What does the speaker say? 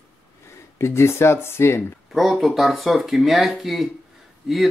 57. Провод у торцовки мягкий и